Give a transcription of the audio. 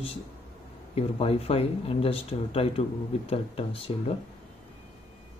Your Wi-Fi and just try to go with that cellular.